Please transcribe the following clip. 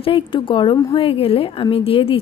এটা একটু গরম হয়ে গেলে আমি দিয়ে দিচ্ছি।